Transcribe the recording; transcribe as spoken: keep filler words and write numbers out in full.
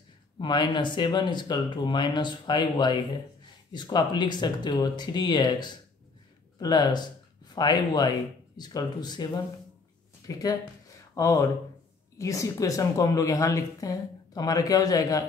minus seven equal to minus five y है। इसको आप लिख सकते हो three x plus five y equal to seven, ठीक है। और इस इक्वेशन को हम लोग यहाँ लिखते हैं तो हमारा क्या हो जाएगा?